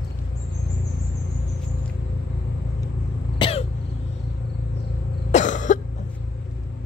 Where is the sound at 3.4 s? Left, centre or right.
Left.